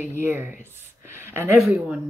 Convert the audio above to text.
Years, and everyone